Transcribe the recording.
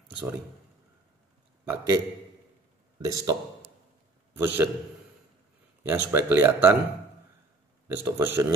Sorry, pakai desktop version ya, supaya kelihatan desktop versionnya.